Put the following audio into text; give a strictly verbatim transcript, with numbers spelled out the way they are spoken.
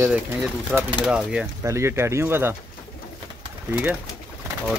ये देखें, ये दूसरा पिंजरा आ गया है। पहले ये टैडियों का था, ठीक है, और।